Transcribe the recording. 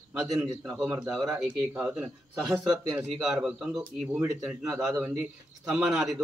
ಮಧ್ಯಾಹ್ನ ಚಿತ್ತನ ಹೋಮರ್ದಾವರ ಏಕೈಕಾವತನ ಸಹಸ್ರತ್ವೇನ ಸ್ವೀಕಾರ ಬಲ್ತೊಂದು ಈ ಭೂಮಿಡಿತನ ದಾದವಂಜಿ ಸ್ತಂಭನಾದಿ.